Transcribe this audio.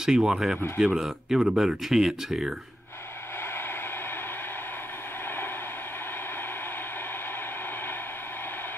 See what happens. Give it a better chance here.